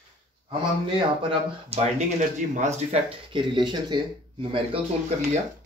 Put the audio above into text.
हमने यहाँ पर अब binding energy mass defect के रिलेशन से न्यूमेरिकल सोल्व कर लिया।